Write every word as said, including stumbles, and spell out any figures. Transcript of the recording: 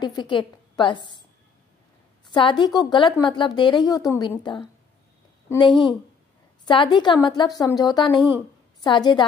Certificate, बस। शादी को गलत मतलब दे रही हो तुम विनीता। नहीं, शादी का मतलब समझौता नहीं, साझेदारी।